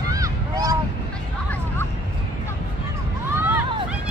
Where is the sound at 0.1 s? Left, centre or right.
Centre.